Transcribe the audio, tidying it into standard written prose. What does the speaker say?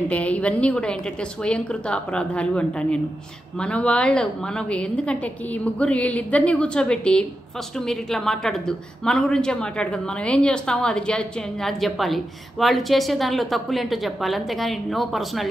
అంటే ఇవన్నీ కూడా ఏంటంటే స్వయంకృత అపరాధాలు అంటా నేను. మన వాళ్ళు మనకు ఎందుకంటే ఈ ముగ్గురు వీళ్ళిద్దరినీ కూర్చోబెట్టి ఫస్ట్ మీరు ఇట్లా మాట్లాడద్దు, మన గురించే మాట్లాడకద్దు, మనం ఏం చేస్తామో అది చెప్పాలి, వాళ్ళు చేసే దానిలో తప్పులేంటో చెప్పాలి, అంతేగాని నో పర్సనల్.